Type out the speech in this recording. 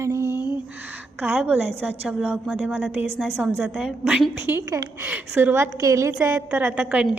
आणि काय बोलायचं आजच्या व्लॉगमध्ये मला तेच नाही समजत आहे, पण ठीक आहे, सुरुवात केलीच आहे तर आता.